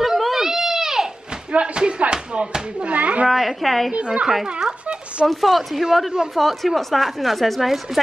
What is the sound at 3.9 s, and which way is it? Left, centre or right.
Speech, right.